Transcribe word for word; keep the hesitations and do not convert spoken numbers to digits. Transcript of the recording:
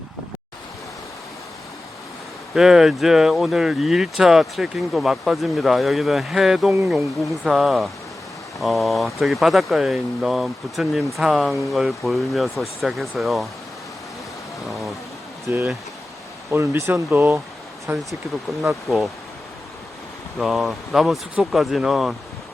예, 이제 오늘 이 일차 트레킹도 막바지입니다. 여기는 해동 용궁사, 어, 저기 바닷가에 있는 부처님 상을 보면서 시작해서요. 어, 이제 오늘 미션도 사진 찍기도 끝났고, 어, 남은 숙소까지는.